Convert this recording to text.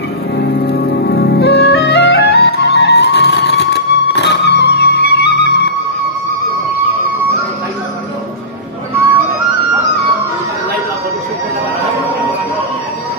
(no speech)